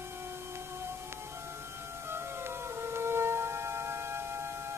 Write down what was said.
(no speech)